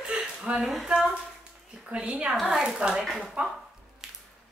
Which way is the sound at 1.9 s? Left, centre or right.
Right.